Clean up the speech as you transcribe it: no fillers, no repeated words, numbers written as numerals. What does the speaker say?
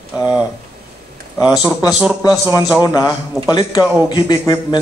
Surplus surplus man sa una, mupalit ka og heavy equipment.